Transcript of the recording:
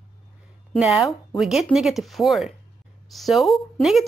Now we get negative 4. So negative